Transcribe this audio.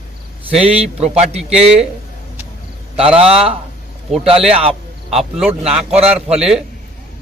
সেই প্রপার্টিকে তারা পোর্টালে আপলোড না করার ফলে।